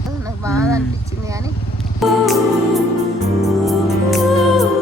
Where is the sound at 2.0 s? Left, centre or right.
Centre.